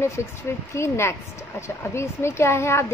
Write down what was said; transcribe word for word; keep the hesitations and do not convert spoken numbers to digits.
Fixed width थी। Next, अच्छा अभी इसमें क्या है आप।